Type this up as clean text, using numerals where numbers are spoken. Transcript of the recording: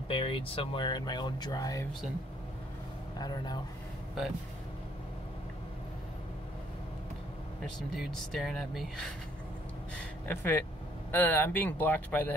Buried somewhere in my own drives, and I don't know, but there's some dudes staring at me. If it, I'm being blocked by the